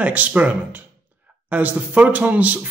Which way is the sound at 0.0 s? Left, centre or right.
Right.